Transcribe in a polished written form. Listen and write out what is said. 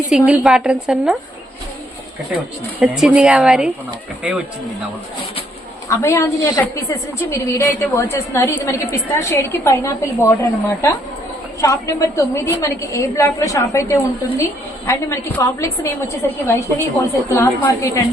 Single patterns అన్నా. ఒకటే వచ్చింది. వచ్చిందిగా మరి. ఒకటే వచ్చింది నవల. అభయ ఆంజనేయ కట్ పీసెస్ నుంచి మీరు వీడియో అయితే వాచ్ చేస్తున్నారు. ఇది మనకి పిస్తా షేడ్ కి పైనాపిల్ బార్డర్ అనమాట. షాప్ నెంబర్ 9, మనకి ఏ బ్లాక్ లో షాప్ అయితే ఉంటుంది. అండ్ మనకి కాంప్లెక్స్ నేమ్ వచ్చేసరికి వైష్ణవి wholesale cloth market అండి.